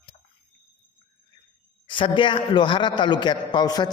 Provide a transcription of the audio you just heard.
सध्या लोहारा तालुक्यात पावसाची.